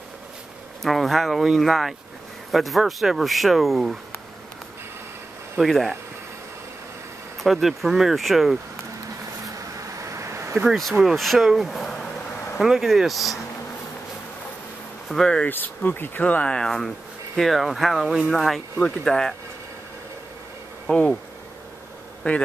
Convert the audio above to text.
On Halloween night, at the first ever show. Look at that. At the premiere show. The Greasewheel Show. And look at this. A very spooky clown here on Halloween night. Look at that. Oh, look at that.